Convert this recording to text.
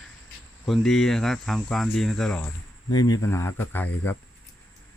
คนดีนะครับทำความดีมาตลอด ไม่มีปัญหากับใครครับ